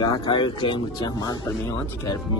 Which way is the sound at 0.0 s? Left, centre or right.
Centre.